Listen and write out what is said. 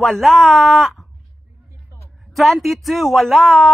Wala. 22, wala.